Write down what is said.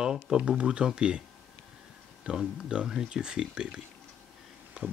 Oh, pas boubou ton pied. Don't hurt your feet, baby.